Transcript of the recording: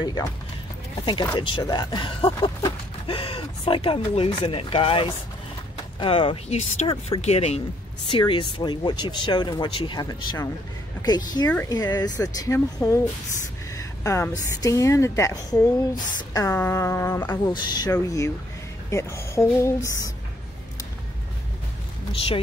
You go. I think I did show that. It's like I'm losing it, guys. Oh, you start forgetting, seriously, what you've showed and what you haven't shown. Okay, here is the Tim Holtz stand that holds, I will show you. It holds, I'll show